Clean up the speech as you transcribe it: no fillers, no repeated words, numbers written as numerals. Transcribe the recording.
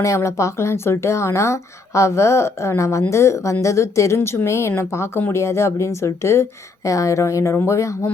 அவளை பார்க்கலான்னு சொல்லிட்டு. ஆனால் அவள் நான் வந்தது தெரிஞ்சுமே என்னை பார்க்க முடியாது அப்படின்னு சொல்லிட்டு என்னை ரொம்பவே.